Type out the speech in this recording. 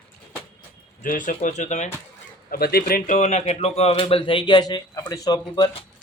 જોઈ શકો છો તમે, આ બધી પ્રિન્ટોના કેટલોગ અવેલેબલ થઈ ગયા છે આપણી શોપ ઉપર.